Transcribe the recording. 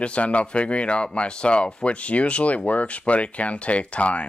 Just end up figuring it out myself, which usually works, but it can take time.